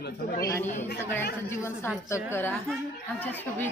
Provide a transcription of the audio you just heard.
आणि सगळ्यांचं जीवन सार्थक करा. आमच्या.